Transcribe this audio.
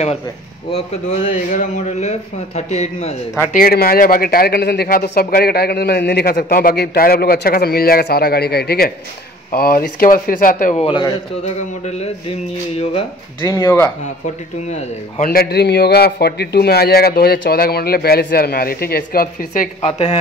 पे। वो आपका 2011 मॉडल है, 38 में आ जाएगा। 38 में आ जाएगा। बाकी टायर कंडीशन दिखा दो, सब गाड़ी का टायर कंडीशन मैं नहीं दिखा सकता हूँ, बाकी टायर आप लोग अच्छा खासा मिल जाएगा सारा गाड़ी का ही, ठीक है। और इसके बाद फिर से आते हैं वो वाला गाड़ी। 2014 का मॉडल है, ड्रीम योगा। ड्रीम योगा, हाँ, 42 में आ जाएगा। होंडा ड्रीम योगा 42 में आ जाएगा, 2014 का मॉडल है, 42,000 में आ रही है, ठीक है। इसके बाद फिर से आते हैं।